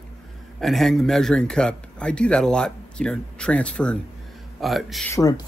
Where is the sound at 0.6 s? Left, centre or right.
Centre.